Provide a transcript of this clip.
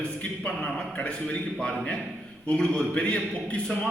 Skip பண்ணாமல் கடைசி வரைக்கும் பாருங்க. உங்களுக்கு ஒரு பெரிய பொக்கிஷமாக.